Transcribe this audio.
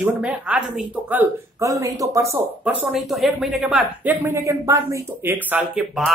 जीवन में आज नहीं तो कल, कल नहीं तो परसों, परसों नहीं तो एक महीने के बाद, एक महीने के बाद नहीं तो एक साल के बाद।